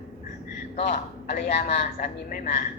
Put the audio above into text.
ก็ภรรยามาสามีไม่มา